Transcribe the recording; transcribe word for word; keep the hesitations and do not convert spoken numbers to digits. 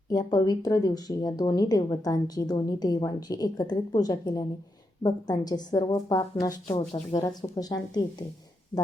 या पवित्र दिवशी या दोन्ही देवतांची, दोन्ही देवांची एकत्रित पूजा केल्याने भक्तांचे सर्व पाप नष्ट होतात, घरात सुखशांती येते.